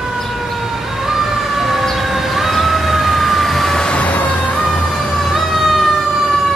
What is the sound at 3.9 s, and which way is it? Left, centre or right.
Music, left.